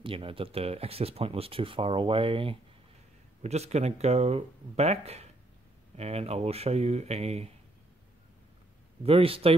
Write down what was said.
You know, that the access point was too far away. We're just going to go back and I will show you a very stable.